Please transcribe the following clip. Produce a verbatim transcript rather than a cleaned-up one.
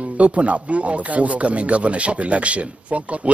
open up on the forthcoming governorship election.